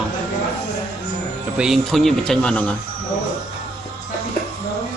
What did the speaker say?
ដល់ពេលយើងធុញយើងបញ្ចេញមកហ្នឹងហើយ។